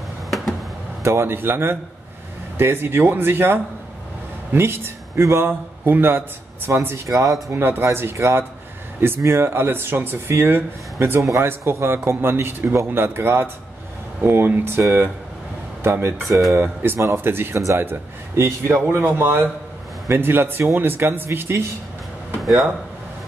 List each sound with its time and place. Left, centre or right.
1.0 s a man's voice: right
7.1 s speech: right
7.5 s speech: right
11.1 s a man's voice: right
16.3 s speech: centre
17.0 s speech: right
18.9 s a man's voice: right